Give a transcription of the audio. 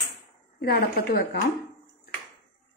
ഇത് അടപ്പത്ത് വെക്കാം.